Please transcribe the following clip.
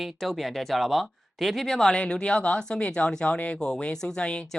တုံ့ပြန်တတ်ကြတာပါ။ဒီအဖြစ်အပျက်မှာလည်းလူတစ်ယောက်ကစွန့်ပစ်ကျောင်းတစ်ကျောင်းထဲကိုဝင်စူးစမ်းရင်းကြ